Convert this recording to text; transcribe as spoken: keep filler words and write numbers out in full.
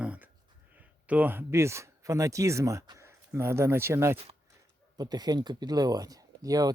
От. То без фанатизма надо начинать потихеньку підливати. Я от.